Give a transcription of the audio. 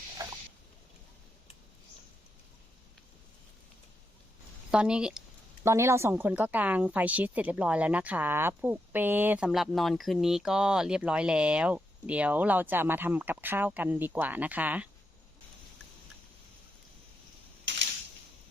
ตอนนี้เราสองคนก็กางไฟชีตเสร็จเรียบร้อยแล้วนะคะ ผูกเปสำหรับนอนคืนนี้ก็เรียบร้อยแล้ว เดี๋ยวเราจะมาทำกับข้าวกันดีกว่านะคะ